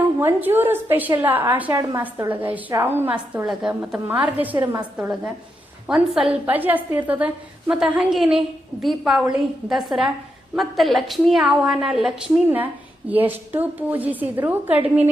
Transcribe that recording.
ಒಂಚೂರು ಸ್ಪೆಷಲ್ ಆಷಾಢ ಮಾಸದೊಳಗೆ, ಶ್ರಾವಣ ಮಾಸದೊಳಗೆ ಮತ್ತು ಮಾರ್ಗಶಿರ ಮಾಸದೊಳಗೆ ಒಂದು ಸ್ವಲ್ಪ ಜಾಸ್ತಿ ಇರ್ತದೆ. ಮತ್ತು ಹಾಗೇನೆ ದೀಪಾವಳಿ, ದಸರಾ ಮತ್ತು ಲಕ್ಷ್ಮೀ ಆಹ್ವಾನ. ಲಕ್ಷ್ಮೀನ ಎಷ್ಟು ಪೂಜಿಸಿದ್ರೂ ಕಡಿಮೆನೇ.